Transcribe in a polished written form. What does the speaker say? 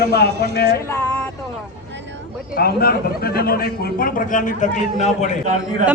આપણને આવનાર ભક્તજનોને કોઈ પણ પ્રકારની તકલીફ ના પડે કાળજી.